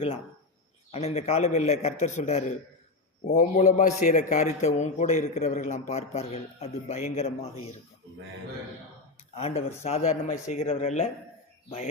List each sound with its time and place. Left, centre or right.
0.9 s a man's voice: left
9.3 s a man's voice: left